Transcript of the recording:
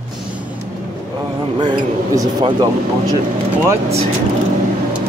Oh man, it's a $5 budget, but.